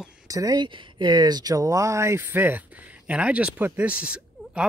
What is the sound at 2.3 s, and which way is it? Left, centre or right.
Speech, right.